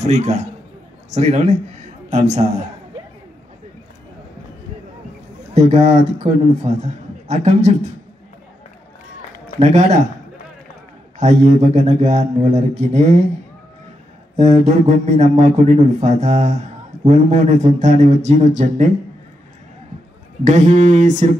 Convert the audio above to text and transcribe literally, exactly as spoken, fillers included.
Afrikaa. Sirriidha malee dhaamsaa. Egaa xiqqoo hin ulfaata. Akkam jirtu? Nagaadhaa? Hayyee, baga nagaan wal arginee. Dorgommiin ammaa kun hin ulfaataa. Wal moone otoo hin taane wajjin hojjenne. Gahee sirba.